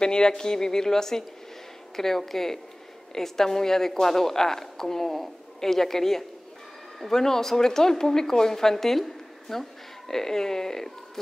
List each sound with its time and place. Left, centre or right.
0.0 s a woman's voice: left